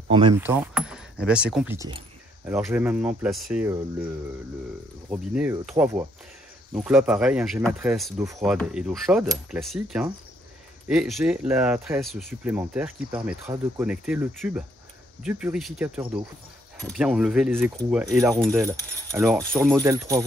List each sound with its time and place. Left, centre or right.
0.1 s speech: centre
0.4 s speech: centre
5.1 s speech: centre